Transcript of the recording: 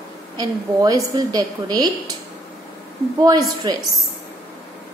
And boys will decorate boys' dress.